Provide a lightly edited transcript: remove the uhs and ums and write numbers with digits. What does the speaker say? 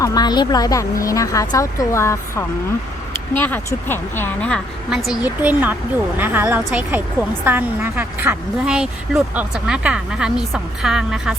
ออกมาเรียบร้อยแบบนี้นะคะ เจ้าตัวของ เนี่ยค่ะชุดแผงแอร์นะคะ มันจะยึดด้วยน็อตอยู่นะคะ เราใช้ไขควงสั้นนะคะ ขันเพื่อให้หลุดออกจากหน้ากากนะคะ มีสองข้างนะคะ